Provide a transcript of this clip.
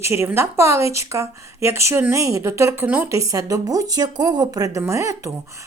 Чарівна паличка. Якщо нею доторкнутися до будь-якого предмету,